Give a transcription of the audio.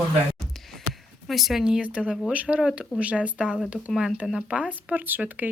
Ми сьогодні їздили в Ужгород, уже здали документи на паспорт, швидкий.